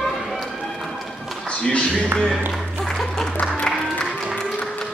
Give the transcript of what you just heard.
Тишине.